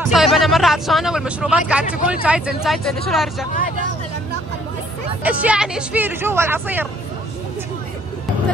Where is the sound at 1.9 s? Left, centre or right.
Left.